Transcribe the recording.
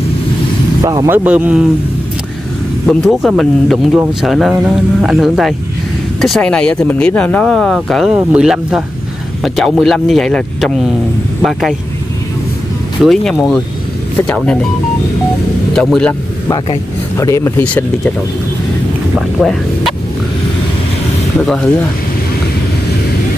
Và họ mới bơm thuốc á, mình đụng vô sợ nó ảnh hưởng tay. Cái size này thì mình nghĩ là nó cỡ 15 thôi. Mà chậu 15 như vậy là trồng 3 cây. Lưu ý nha mọi người, cái chậu này này, chậu 15 3 cây. Thôi để mình hy sinh đi cho rồi, mệt quá. Nó coi thử.